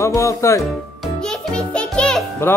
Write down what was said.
Bravo Altay. 78. Bravo.